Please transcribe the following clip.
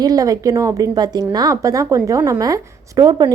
வெயிலில் வைக்கணும் அப்படின்னு பார்த்தீங்கன்னா அப்போ தான் கொஞ்சம் நம்ம ஸ்டோர் பண்ணி.